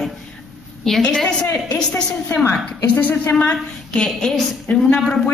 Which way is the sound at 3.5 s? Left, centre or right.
Centre.